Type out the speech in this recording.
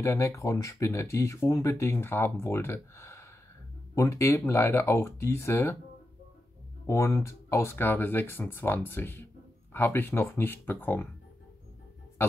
Der Necron-Spinne, die ich unbedingt haben wollte. Und eben leider auch diese und Ausgabe 26 habe ich noch nicht bekommen.